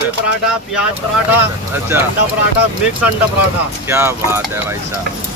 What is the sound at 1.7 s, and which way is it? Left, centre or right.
Speech, centre.